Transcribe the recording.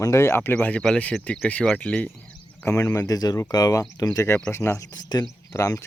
मंडळी, आपली भाजीपाला शेती कशी वाटली कमेंटमध्ये जरूर कळवा. तुमचे काही प्रश्न असतील तर आमच्या.